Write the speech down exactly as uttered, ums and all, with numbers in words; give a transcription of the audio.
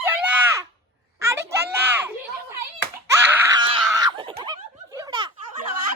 അടിക്കല്ലേ.